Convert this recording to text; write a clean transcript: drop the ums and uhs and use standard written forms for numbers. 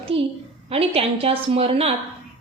आणि त्यांच्या स्मरणात.